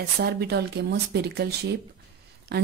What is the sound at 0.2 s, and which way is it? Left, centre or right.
Speech, right.